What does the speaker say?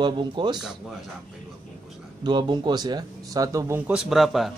Dua bungkus? Enggak, sampai dua bungkus lah. Dua bungkus ya. Satu bungkus berapa?